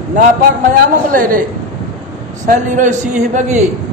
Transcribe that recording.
ꯅꯥꯄꯥꯛ ꯃꯌꯥꯝ ꯑꯃ ꯂꯩꯔꯦ꯫ ꯁꯟ ꯏꯔꯣꯏ ꯁꯤꯈꯤꯕꯒꯤ꯫